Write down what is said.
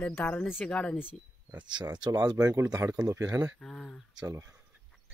धारा सी गाड़ा सी। अच्छा चलो आज बैंक को धाड़ कर दो फिर, है ना? हाँ चलो।